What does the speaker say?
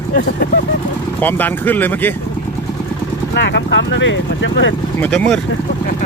ความดันขึ้นเลยเมื่อกี้ หน้าค้ำๆนะพี่เหมือนจะมืด เหมือนจะมืด